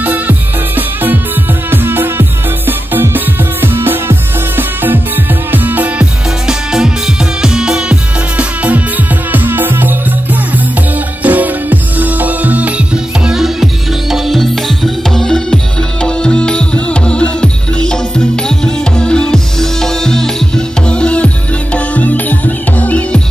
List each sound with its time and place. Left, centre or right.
0.0 s music: right
6.4 s music: centre; by 23.2 s left